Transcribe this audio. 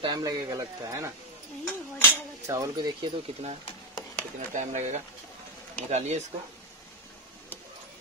Time लगेगा लगता है ना। नहीं हो जाएगा। चावल को देखिए तो कितना कितना टाइम लगेगा। निकालिए इसको।